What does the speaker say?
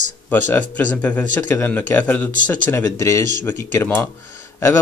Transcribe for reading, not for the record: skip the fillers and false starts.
Baş ev present perfect çi diketin nûke ev her du tişta çi nebe dirêj wekî kirma. Ev.